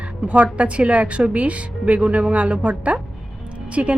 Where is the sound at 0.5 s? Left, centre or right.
Right.